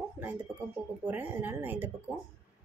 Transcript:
நான் இந்த பக்கம் போக போகிறேன். அதனால் நான் இந்த பக்கம்.